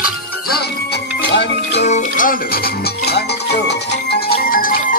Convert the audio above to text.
Jump. 1, 2, round. 1, 2.